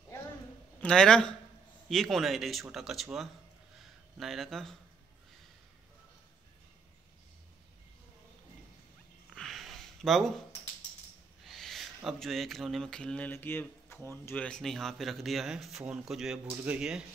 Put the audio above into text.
नायरा ये कौन है? देख छोटा कछुआ नायरा का। बाबू अब जो है खिलौने में खेलने लगी है। फ़ोन जो है इसने यहाँ पे रख दिया है, फ़ोन को जो है भूल गई है।